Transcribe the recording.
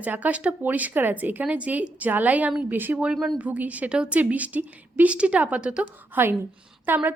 আকাশটা পরিষ্কার আছে। এখানে যে জ্বালায় আমি বেশি পরিমাণ ভুগি সেটা হচ্ছে বৃষ্টি। বৃষ্টিটা আপাতত হয়নি। তা আমরা।